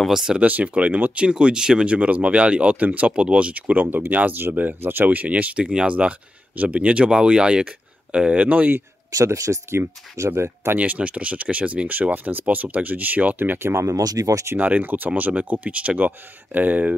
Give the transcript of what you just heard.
Witam Was serdecznie w kolejnym odcinku i dzisiaj będziemy rozmawiali o tym, co podłożyć kurom do gniazd, żeby zaczęły się nieść w tych gniazdach, żeby nie dziobały jajek, no i przede wszystkim, żeby ta nieśność troszeczkę się zwiększyła w ten sposób. Także dzisiaj o tym, jakie mamy możliwości na rynku, co możemy kupić, czego